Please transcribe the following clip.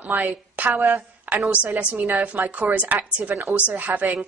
My power and also letting me know if my core is active and also having